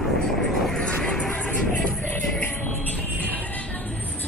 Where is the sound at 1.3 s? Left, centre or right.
Left.